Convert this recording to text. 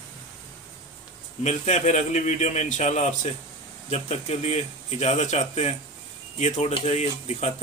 मिलते हैं फिर अगली वीडियो में इंशाल्लाह आपसे। जब तक के लिए इजाज़त चाहते हैं। ये थोड़ा सा ये दिखाते।